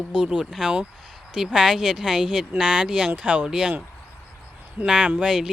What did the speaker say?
บุรุษเฮาที่พาเฮ็ดไร่เฮ็ดนาเลี้ยงข้าวเลี้ยง น้ำไว้